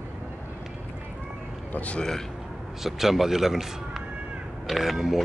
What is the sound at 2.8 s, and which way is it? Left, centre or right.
Speech, centre.